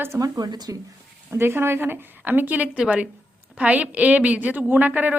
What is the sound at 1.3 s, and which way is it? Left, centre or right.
A woman's voice, right.